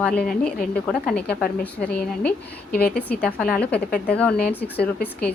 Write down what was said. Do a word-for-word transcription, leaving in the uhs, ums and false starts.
వాళ్ళేనండి. రెండు కూడా కన్యకా పరమేశ్వరినండి. ఇవైతే సీతాఫలాలు పెద్ద పెద్దగా ఉన్నాయండి. Sixty rupees KG.